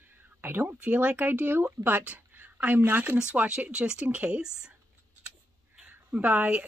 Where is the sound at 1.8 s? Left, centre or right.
Right.